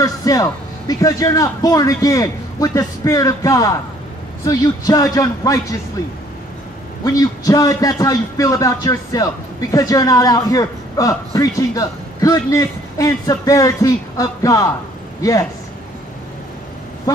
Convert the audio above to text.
Yourself, because you're not born again with the Spirit of God. So you judge unrighteously. When you judge, that's how you feel about yourself, because you're not out here preaching the goodness and severity of God. Yes.